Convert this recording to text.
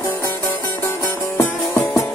(no speech)